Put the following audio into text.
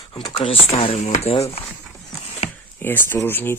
Wam pokażę stary model. Jest tu różnica.